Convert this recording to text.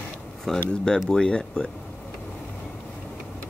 Flying this bad boy yet, but.